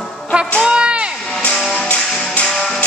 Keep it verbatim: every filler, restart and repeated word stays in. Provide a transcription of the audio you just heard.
Perform!